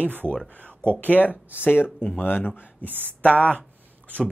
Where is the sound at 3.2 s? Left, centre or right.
Left.